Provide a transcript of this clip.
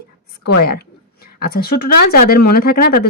Square. আচ্ছা, সূত্রটা যাদের মনে থাকে না তাদের।